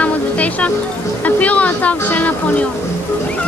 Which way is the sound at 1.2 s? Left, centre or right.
Centre.